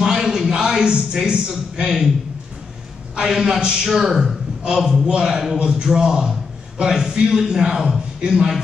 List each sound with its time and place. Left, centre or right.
0.0 s a sound: centre
3.2 s a man's voice: centre
5.6 s a man's voice: right